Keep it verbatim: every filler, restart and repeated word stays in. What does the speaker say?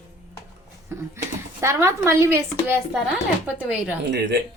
తర్వాత మళ్ళీ వేసి వేస్తారా లేకపోతే వేయరా? ఇదే.